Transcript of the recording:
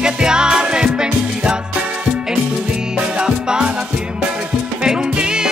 Que te arrepentirás en tu vida para siempre. Pero un día.